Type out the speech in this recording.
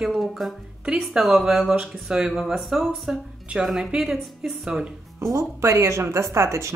Лука, 3 столовые ложки соевого соуса, черный перец и соль. Лук порежем достаточно.